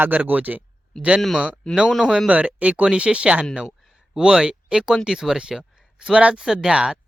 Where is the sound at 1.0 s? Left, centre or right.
Right.